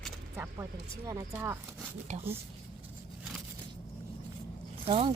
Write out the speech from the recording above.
จะปล่อยเป๋นเชื้อนะเจ้า นี่ดอก สองด